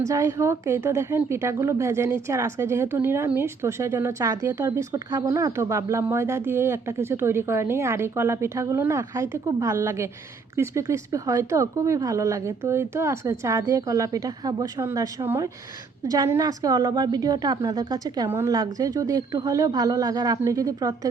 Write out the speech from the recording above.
যাই হোক, এই তো দেখেন পিঠাগুলো ভেজে নিচ্ছি। আর আজকে যেহেতু নিরামিষ, তো সেই জন্য চা দিয়ে তো আর বিস্কুট খাবো না, তো ভাবলাম ময়দা দিয়ে একটা কিছু তৈরি করে নিই। আর এই কলা পিঠাগুলো না খাইতে খুব ভালো লাগে, ক্রিস্পি ক্রিস্পি হয় তো খুবই ভালো লাগে। তো এই তো আজকে চা দিয়ে কলা পিঠা খাবো সন্ধ্যার সময়। জানি না আজকে অল ওভার ভিডিওটা আপনাদের কাছে কেমন লাগছে, যদি একটু হলেও ভালো লাগে। আর আপনি যদি প্রত্যেক